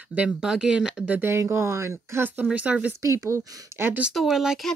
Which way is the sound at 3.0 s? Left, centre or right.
Right.